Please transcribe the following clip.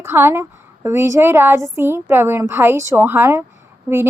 Khan, Vijayrajsinh, Pravinbhai Chauhan.